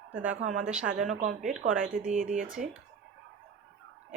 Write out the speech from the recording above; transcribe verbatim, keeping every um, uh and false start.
তো দেখো আমাদের সাজানো কমপ্লিট, কড়াইতে দিয়ে দিয়েছি।